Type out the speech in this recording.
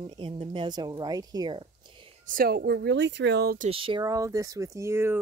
In the mezzo right here. So we're really thrilled to share all of this with you.